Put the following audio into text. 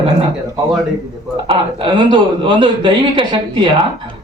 ಒಂದು ಒಂದು ದೈವಿಕ ಶಕ್ತಿಯ.